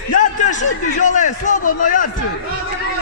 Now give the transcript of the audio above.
Jače šuti, Žole, slobodno jače!